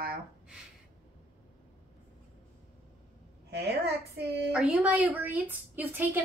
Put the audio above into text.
Hey, Lexi. Are you my Uber Eats? You've taken